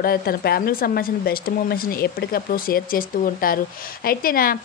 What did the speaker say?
తన ఫ్యామిలీకి సంబంధించిన బెస్ట్ మూమెంట్స్ని ఎప్పటికప్పుడు షేర్ చేస్తూ ఉంటారు. అయితే.